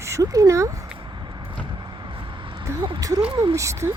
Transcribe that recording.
Şu bina daha oturulmamıştı.